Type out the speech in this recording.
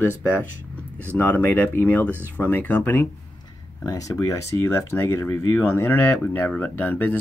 Dispatch. This is not a made-up email. This is from a company. And I said, I see you left a negative review on the internet. We've never done business.